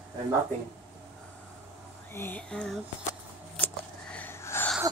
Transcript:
And nothing.